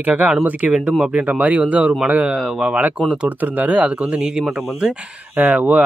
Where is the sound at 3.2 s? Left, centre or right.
Right.